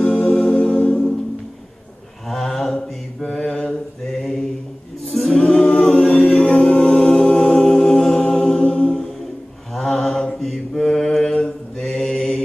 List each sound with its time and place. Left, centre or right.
0.0 s music: centre
2.2 s mantra: centre
5.1 s a capella: centre
8.2 s mantra: centre
9.8 s mantra: centre